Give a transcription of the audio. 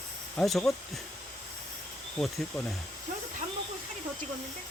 아, 저거 어떻게 꺼내? 저기서 밥 먹고 살이 더 찍었는데?